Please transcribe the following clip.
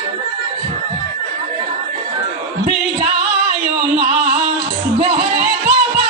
বিজয় না গহরে।